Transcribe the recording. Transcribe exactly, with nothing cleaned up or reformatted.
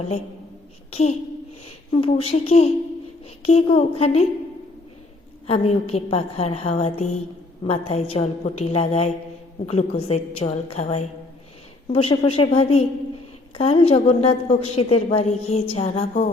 বলে, কে বসে, কে কে গো ওখানে? আমি ওকে পাখার হাওয়া দিই, মাথায় জলপটি লাগাই, গ্লুকোজের জল খাওয়াই। বসে বসে ভাবি, কাল জগন্নাথ বক্সিদের বাড়ি গিয়ে জানাবো।